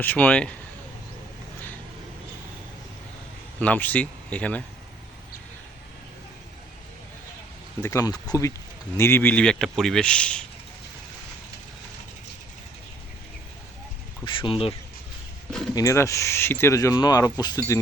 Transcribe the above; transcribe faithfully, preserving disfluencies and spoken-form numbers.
সময় নামছি এখানে, দেখলাম খুবই নিরিবিলি একটা পরিবেশ, খুব সুন্দর। এনারা শীতের জন্য আরও প্রস্তুতি।